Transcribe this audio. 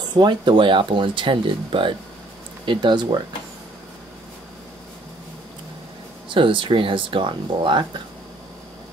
Quite the way Apple intended, but it does work. So the screen has gone black.